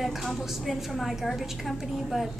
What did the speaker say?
A compost bin from my garbage company, but